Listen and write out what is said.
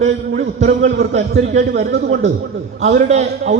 കൂടി ഉത്തരവുകൾ ഇവർക്ക് അനുസരിക്കേണ്ടി വരുന്നത് കൊണ്ട് അവരുടെ.